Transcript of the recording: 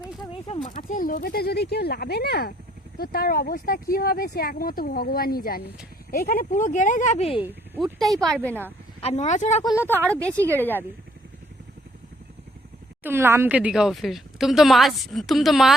এইসব মাছের লোভেতে যদি কেউ লাভে না, তো তার অবস্থা কি হবে সে একমাত্র ভগবানই জানে। এইখানে পুরো গেড়ে যাবে, উঠতেই পারবে না, আর নড়াচড়া করলে তো আরো বেশি গেড়ে যাবে। तुम नाम के दिखाओ फिर। तुम तो माछ।